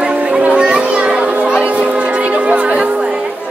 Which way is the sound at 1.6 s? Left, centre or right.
Right.